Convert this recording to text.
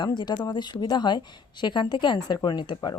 যেটা তোমাদের সুবিধা হয় সেখান থেকে অ্যান্সার করে নিতে পারো।